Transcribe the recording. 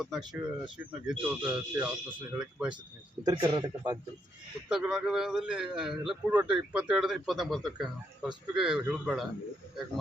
24 ಸೀಟ್ನ ಗೆದ್ದು ಅಂತ ಆತ್ಮವಿಶ್ವಾಸ ಹೇಳಕ್ಕೆ ಬಯಸುತ್ತೀನಿ. ಉತ್ತರ ಕರ್ನಾಟಕ ಭಾಗದಲ್ಲಿ? ಉತ್ತರ ಕರ್ನಾಟಕದಲ್ಲಿ ಎಲ್ಲ ಕೂಡ ಒಟ್ಟು 22ರಿಂದ 24 ಬರ್ತಕ್ಕ. ಸ್ಪೆಸಿಫಿಕ್ ಹೇಳೋದು ಬೇಡ, ಯಾಕೆ.